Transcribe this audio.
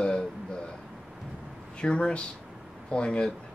The humerus, pulling it.